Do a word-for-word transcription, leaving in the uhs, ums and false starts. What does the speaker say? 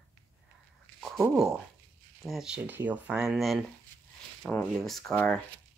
Cool. That should heal fine then. I won't leave a scar.